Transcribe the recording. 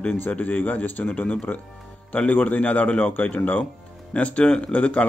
Insert ചെയ്യുക. Just എന്നിട്ടൊന്ന് തള്ളി കൊടുത്തു കഴിഞ്ഞാൽ അതവിടെ ലോക്കായിട്ടുണ്ടാവും. നെക്സ്റ്റ് ഉള്ളത് കളർ.